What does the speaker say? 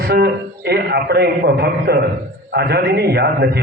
એ આપણે ફક્ત આઝાદીની યાદ નથી.